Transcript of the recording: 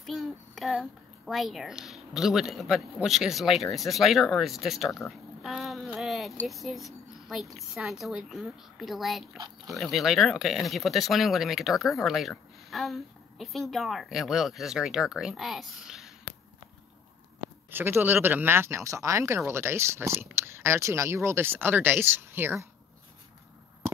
Think lighter. Blue would, but which is lighter? Is this lighter or is this darker? This is like the sun, so it would be lighter. It'll be lighter? Okay, and if you put this one in, would it make it darker or lighter? I think dark. Yeah, it will, because it's very dark, right? Yes. So we're going to do a little bit of math now. So I'm going to roll a dice. Let's see. I got a 2. Now you roll this other dice here.